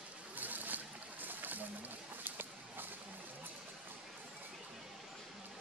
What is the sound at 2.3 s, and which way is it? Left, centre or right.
Walk, right.